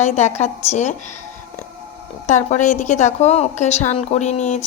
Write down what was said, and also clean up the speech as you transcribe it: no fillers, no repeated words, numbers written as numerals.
দেখাচ্ছে। তারপরে এদিকে দেখো ওকে স্নান করিয়ে নিয়েছি।